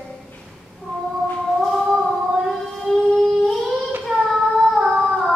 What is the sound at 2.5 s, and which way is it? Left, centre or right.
Siren, centre.